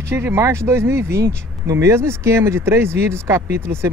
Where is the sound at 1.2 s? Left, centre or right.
Right.